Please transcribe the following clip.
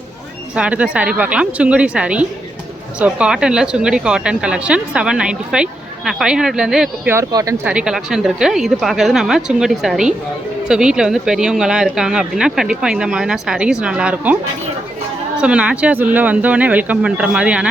So அடுத்த saree பார்க்கலாம். Sungudi saree. So காட்டனில் சுங்குடி காட்டன் கலெக்ஷன் 795. நான் 500லேருந்தே pure cotton saree collection இருக்குது. இது பார்க்குறது நம்ம சுங்குடி saree. So வீட்டில் வந்து பெரியவங்களாம் இருக்காங்க அப்படின்னா கண்டிப்பாக இந்த மாதிரியான sarees நல்லாயிருக்கும். ஸோ நம்ம நாச்சியார்ஸ் உள்ளே வந்தோடனே welcome பண்ணுற மாதிரியான.